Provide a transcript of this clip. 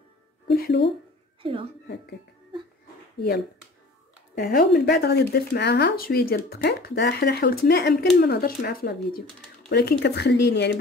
قول حلوة. حلوة. هكاك. يلا اها، ومن بعد غادي تضيف معاها شوية ديال الدقيق. دا حنا حاولت ما أمكن ما نهضرش معاها في la vidéo، ولكن كتخليني يعني.